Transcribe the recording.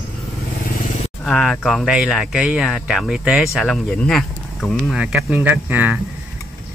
Còn đây là cái trạm y tế xã Long Vĩnh ha, cũng cách miếng đất.